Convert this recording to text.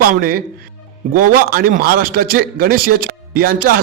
पाहुणे गोवा आणि महाराष्ट्राचे गणेश एच यांच्या.